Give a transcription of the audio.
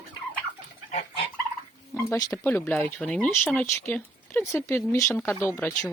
Бачите, полюбляють вони мішаночки. В принципі, мішанка добра, чого.